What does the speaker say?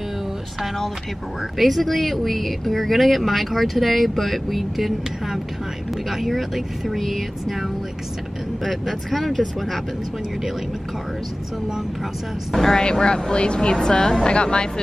To sign all the paperwork. Basically, we were gonna get my car today, but we didn't have time. We got here at like 3, it's now like 7. But that's kind of just what happens when you're dealing with cars. It's a long process. All right, we're at Blaze Pizza. I got my food.